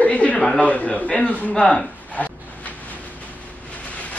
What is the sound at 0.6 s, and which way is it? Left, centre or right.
Speech, left.